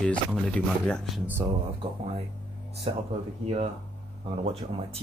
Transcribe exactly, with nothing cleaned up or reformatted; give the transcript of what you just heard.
Is I'm gonna do my reaction. So I've got my setup over here. I'm gonna watch it on my T V.